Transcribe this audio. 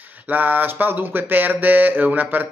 La SPAL dunque perde una partita.